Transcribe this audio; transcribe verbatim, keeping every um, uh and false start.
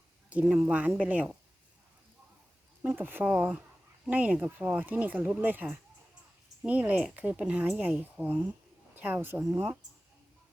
กินน้ำหวานไปแล้ว มันกับฟอในน่ะกับฟอที่นี่ก็รุดเลยค่ะ นี่แหละคือปัญหาใหญ่ของชาวสวนเงาะ